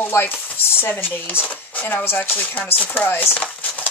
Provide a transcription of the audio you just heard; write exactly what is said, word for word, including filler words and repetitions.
Like seven days, and I was actually kind of surprised.